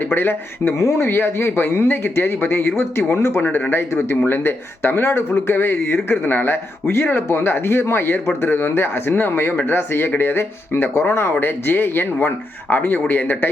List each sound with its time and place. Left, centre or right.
0.1 s speech: left
0.8 s speech: left